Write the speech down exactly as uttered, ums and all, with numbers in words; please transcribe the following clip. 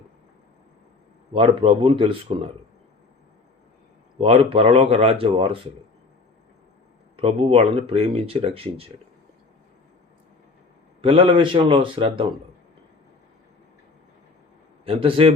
వారు ప్రభువుని తెలుసుకున్నారు. వారు పరలోక రాజ్య వారసులు. ప్రభు వాళ్ళని ప్రేమించి రక్షించాడు. పిల్లల విషయంలో శ్రద్ధ ఉండదు. ఎంతసేపు.